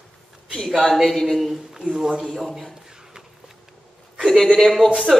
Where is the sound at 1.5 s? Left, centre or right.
Centre.